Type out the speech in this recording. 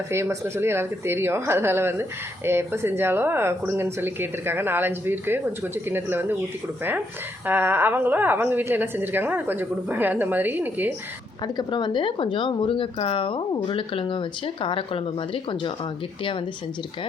ஃபேமஸ்னு சொல்லி எல்லாருக்கும் தெரியும். அதனால் வந்து எப்போ செஞ்சாலும் கொடுங்கன்னு சொல்லி கேட்டிருக்காங்க. 4-5 பேருக்கு கொஞ்சம் கொஞ்சம் கிண்ணத்தில் வந்து ஊற்றி கொடுப்பேன். அவங்களும் அவங்க வீட்டில் என்ன செஞ்சுருக்காங்களோ அதை கொஞ்சம் கொடுப்பாங்க. அந்த மாதிரி இன்றைக்கி. அதுக்கப்புறம் வந்து கொஞ்சம் முருங்கைக்காவும் உருளைக்கிழங்கும் வச்சு காரக்குழம்பு மாதிரி கொஞ்சம் கெட்டியாக வந்து செஞ்சுருக்கேன்.